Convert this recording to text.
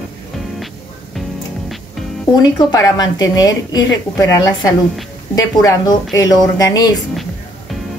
Único para mantener y recuperar la salud, depurando el organismo.